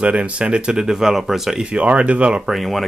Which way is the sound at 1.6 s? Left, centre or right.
Right.